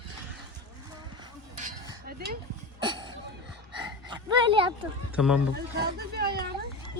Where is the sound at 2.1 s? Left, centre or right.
Right.